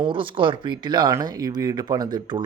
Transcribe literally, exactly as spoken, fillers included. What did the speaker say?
നൂറ് സ്ക്വയർ ഫീറ്റിലാണ് ഈ വീട് പണിതിട്ടുള്ളത്.